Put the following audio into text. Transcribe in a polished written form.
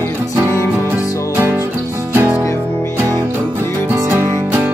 A team of soldiers, just give me one beauty.